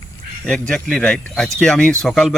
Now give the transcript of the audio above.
Exactly right. আজকে আমি সকাল।